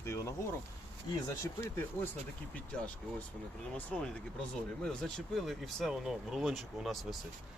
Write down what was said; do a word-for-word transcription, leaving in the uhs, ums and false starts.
Його нагору і зачепити ось на такі підтяжки. Ось вони продемонстровані, такі прозорі. Ми зачепили, і все воно в рулончику у нас висить.